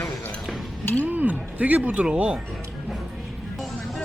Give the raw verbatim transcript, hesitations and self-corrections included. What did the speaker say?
음, 되게 부드러워.